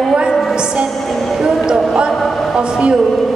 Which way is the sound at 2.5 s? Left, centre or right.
Centre.